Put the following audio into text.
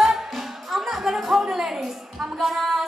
I'm not gonna call the ladies. I'm gonna